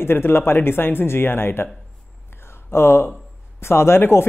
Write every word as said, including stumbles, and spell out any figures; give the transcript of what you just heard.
ഇത്തരത്തിലുള്ള പല ഡിസൈൻസും ചെയ്യാനായിട്ട്. സാധാരണ കോഫി.